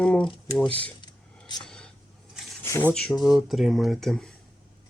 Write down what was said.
Ось. От що ви отримаєте.